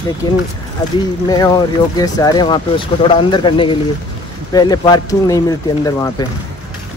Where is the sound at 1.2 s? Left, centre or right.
Centre.